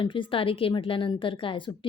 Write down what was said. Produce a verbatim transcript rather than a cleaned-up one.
पंचवीस तारीख आहे म्हटल्यानंतर काय सुट्टी.